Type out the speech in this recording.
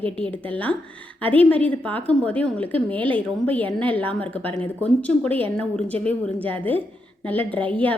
கட்டி எடுத்துடலாம். அதே மாதிரி இது பார்க்கும்போதே உங்களுக்கு மேலே ரொம்ப எண்ணெய் இல்லாமல் இருக்குது பாருங்கள். இது கொஞ்சம் கூட எண்ணெய் உறிஞ்சவே உறிஞ்சாது, நல்லா ட்ரையாக.